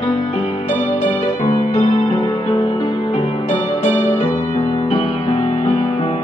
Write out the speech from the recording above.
(no speech)